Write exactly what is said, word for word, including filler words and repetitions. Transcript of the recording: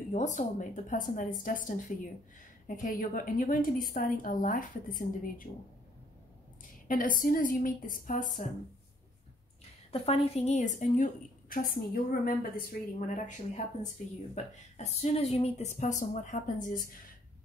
Your soulmate, the person that is destined for you. Okay, you're go- and you're going to be starting a life with this individual. And as soon as you meet this person, the funny thing is, and you trust me, you'll remember this reading when it actually happens for you, but as soon as you meet this person, what happens is